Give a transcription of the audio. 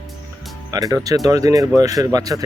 আর এটা হচ্ছে 10 দিনের বয়সের বাচ্চা।